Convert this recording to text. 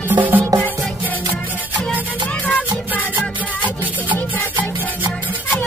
Soy Señor. Yo bendigo mi parroquia, ay, soy Señor.